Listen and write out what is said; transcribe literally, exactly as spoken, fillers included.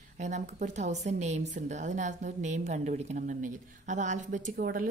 അതായത് നമുക്കിപ്പോൾ ഒരു തൗസൻഡ് നെയിംസ് ഉണ്ട്, അതിനകത്ത് ഒരു നെയിം കണ്ടുപിടിക്കണം എന്നുണ്ടെങ്കിൽ അത് ആൽഫബറ്റിക് ഓർഡറിൽ.